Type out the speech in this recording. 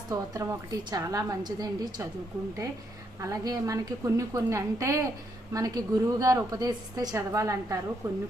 స్తోత్రం ఒకటి చాలా మంచిదండి చదువుకుంటే. అలాగే మనకి కొన్ని కొన్ని అంటే మనకి గురువు గారు ఉపదేశిస్తే చదవాలంటారు. కొన్ని.